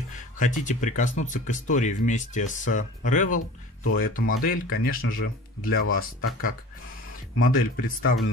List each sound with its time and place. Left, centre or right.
0.4 s speech: centre
7.4 s speech: left